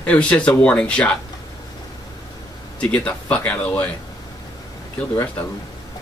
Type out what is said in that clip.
It was just a warning shot to get the fuck out of the way. I killed the rest of them.